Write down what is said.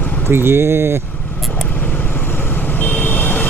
तो ये।